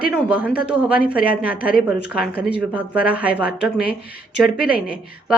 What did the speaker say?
વહન થતું હોવાની ફરિયાદના આધારે ભરૂચ ખાણ ખનીજ વિભાગ દ્વારા હાઈવા ટ્રકને ઝડપી લઈને.